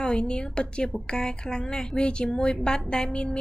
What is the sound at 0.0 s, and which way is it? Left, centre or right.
A woman's voice, left.